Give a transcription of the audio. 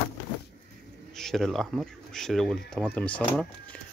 الشيري الأحمر والشيري والطماطم السمراء.